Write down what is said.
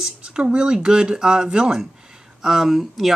Seems like a really good villain. You know,